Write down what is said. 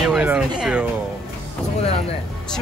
匂いなんですよ。あそこでね。